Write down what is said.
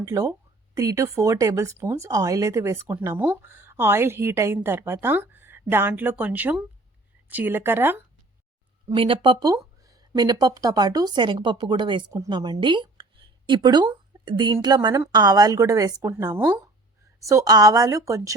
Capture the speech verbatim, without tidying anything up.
దాంట్లో three to four tablespoons oil అయితే వేసుకుంటున్నాము. Oil heat అయిన తర్వాత దాంట్లో కొంచెం జీలకర్ర, మినపప్పు, మినపప్పుతో పాటు శనగపప్పు కూడా వేసుకుంటున్నామండి. ఇప్పుడు దీంట్లో మనం ఆవాలు కూడా వేసుకుంటున్నాము. సో ఆవాలు కొంచెం.